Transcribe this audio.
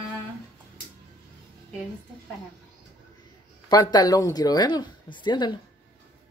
Pero este es para Pantalón, quiero verlo. Extiéndalo.